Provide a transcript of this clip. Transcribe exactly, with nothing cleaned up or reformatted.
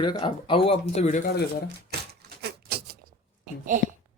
अहो, आमचा व्हिडिओ काढ गं जरा.